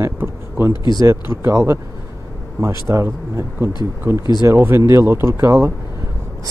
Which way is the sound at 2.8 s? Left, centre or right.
Right.